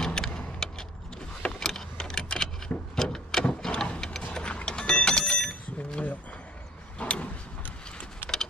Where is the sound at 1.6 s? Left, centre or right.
Centre.